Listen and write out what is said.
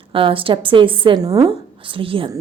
Steps వేసాను. అసలు.